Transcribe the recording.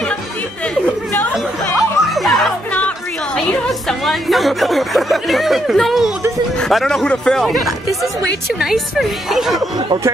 No way. That's not real. I need to hug someone. No, no, this is. I don't know who to film. Oh my God, this is way too nice for me. Okay.